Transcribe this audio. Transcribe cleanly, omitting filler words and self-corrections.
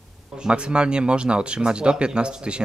Maksymalnie można otrzymać do 15